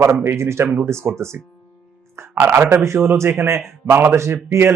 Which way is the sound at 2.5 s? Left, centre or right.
Right.